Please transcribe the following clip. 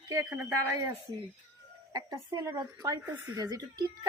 কে এখানে দাঁড়াই আছি, একটা ছেলেরা পাইতেছি না যে একটু টিটকা।